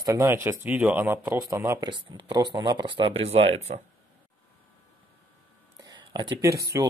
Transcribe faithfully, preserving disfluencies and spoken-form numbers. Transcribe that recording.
Остальная часть видео, она просто-напросто, просто-напросто обрезается. А теперь все.